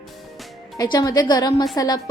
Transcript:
ह्याच्यामध्ये गरम मसाला.